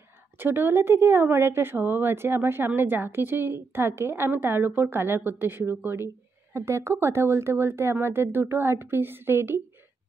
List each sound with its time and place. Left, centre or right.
0.4 s speech: right